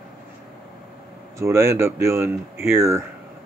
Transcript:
So what I end up doing here